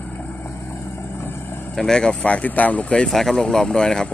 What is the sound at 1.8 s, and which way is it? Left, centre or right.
Speech, centre.